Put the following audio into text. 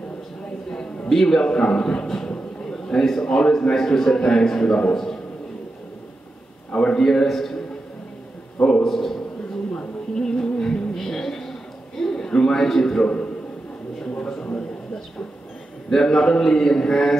Be welcome. And it's always nice to say thanks to the host. Our dearest host, Ruma and Chitro. They have not only enhanced